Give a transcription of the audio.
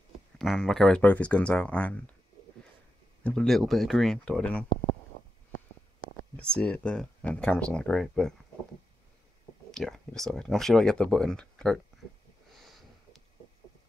And like I has both his guns out, and have a little bit of green dotted in them. You can see it there, and the camera's not that great, but yeah, either side. And obviously, like, you have the button. Go.